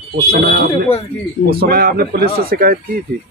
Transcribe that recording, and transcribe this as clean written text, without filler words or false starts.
उस समय आपने पुलिस से शिकायत की थी?